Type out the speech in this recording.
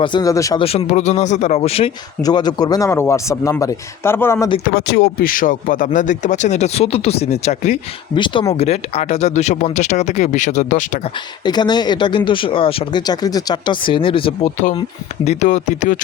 পাচ্ছেন। যাদের সাজেশন প্রয়োজন আছে তারা অবশ্যই যোগাযোগ করবেন আমার হোয়াটসঅ্যাপ নাম্বারে। তারপর আমরা দেখতে পাচ্ছি অফিস সহায়ক পদ। আপনারা দেখতে পাচ্ছেন এটা চতুর্থ শ্রেণীর চাকরি, 20তম গ্রেড, 8,250 টাকা থেকে 20,010 টাকা। এখানে এটা কিন্তু সরকারি চাকরির যে চারটা শ্রেণী রয়েছে, প্রথম, দ্বিতীয়, তৃতীয়,